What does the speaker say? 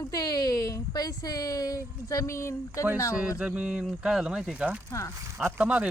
ते पैसे, जमीन कधी पैसे नावावर? जमीन काय झालं माहिती आहे का? हा. आत्ता मागे.